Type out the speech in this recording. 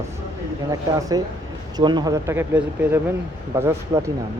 এখানে একটা আছে 54,000 টাকায় পেয়ে যাবেন বাজাজ প্লাটিনা।